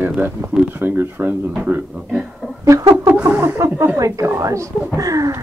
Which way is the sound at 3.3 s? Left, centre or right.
Right.